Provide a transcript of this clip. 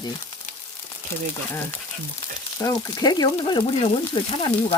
계획이 없던 그 계획이 없는 걸로 우리는 음식을 잘하는 이유가.